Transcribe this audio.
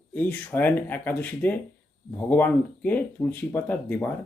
এই শয়ন একাদশীতে ভগবানকে তুলসী পাতা দেবার।